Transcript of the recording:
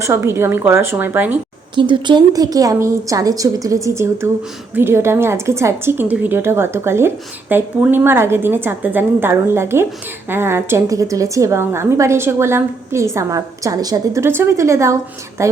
সব ভিডিও আমি করার সময় পাইনি, কিন্তু ট্রেন থেকে আমি চাঁদের ছবি তুলেছি। যেহেতু ভিডিওটা আমি আজকে ছাড়ছি, কিন্তু ভিডিওটা গতকালের, তাই পূর্ণিমার আগের দিনে চাঁদটা জানেন দারুণ লাগে। ট্রেন থেকে তুলেছি এবং আমি বাড়ি এসে বললাম প্লিজ আমার চাঁদের সাথে দুটো ছবি তুলে দাও। তাই।